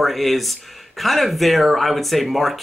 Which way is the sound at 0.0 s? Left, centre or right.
Centre.